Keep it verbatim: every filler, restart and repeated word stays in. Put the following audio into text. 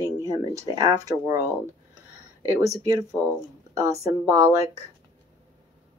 Him into the afterworld. It was a beautiful, uh, symbolic.